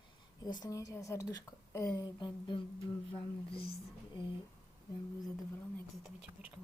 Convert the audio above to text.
I dostaniecie serduszko. Bym był zadowolony, jak zostawicie paczkę.